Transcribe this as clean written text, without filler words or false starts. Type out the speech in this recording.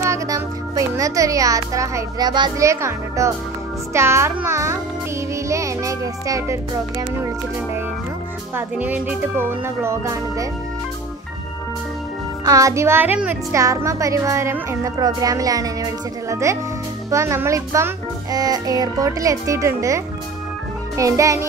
സ്വാഗതം. അപ്പോൾ ഇന്നത്തെ ഒരു യാത്ര ഹൈദരാബാദിലേക്കാണ് കേട്ടോ. സ്റ്റാർ മാ TV-യിൽ എന്നെ ഗസ്റ്റായിട്ടൊരു പ്രോഗ്രാമിന് വിളിച്ചിട്ടുണ്ടായിരുന്നു. അപ്പോൾ അതിന് വേണ്ടിയിട്ട് പോകുന്ന വ്ളോഗാണിത്. ആദിവാരം വിത്ത് സ്റ്റാർ മാ പരിവാരം എന്ന പ്രോഗ്രാമിലാണ് എന്നെ വിളിച്ചിട്ടുള്ളത്. അപ്പോൾ നമ്മളിപ്പം എയർപോർട്ടിൽ എത്തിയിട്ടുണ്ട്. എന്റെ